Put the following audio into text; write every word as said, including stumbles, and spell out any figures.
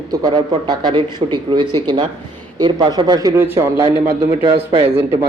করার পর টাকা রেট সঠিক রয়েছে কিনা। এর পাশাপাশি রয়েছে অনলাইনের মাধ্যমে ট্রান্সফার, এজেন্টের।